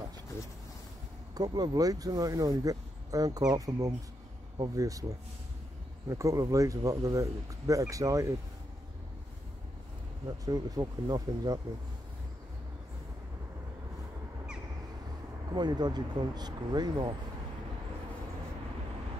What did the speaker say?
Bastard. A couple of leaps and that, you know, and you get, I haven't caught for months, obviously. And a couple of leaps I've got to get a bit excited. Absolutely fucking nothing's happening. Come on, you dodgy cunt, scream off.